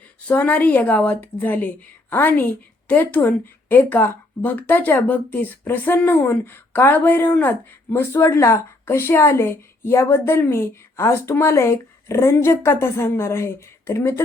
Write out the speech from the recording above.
सोनारी या गावात झाले आणि तेथून एका भक्ताच्या भक्तीस प्रसन्न होऊन काळभैरवनाथ म्हसवडला कसे आले याबद्दल मी आज तुम्हाला एक रंजक कथा सांगणार आहे. तर मित्र.